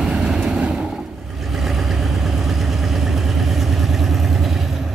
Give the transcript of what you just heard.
(no speech)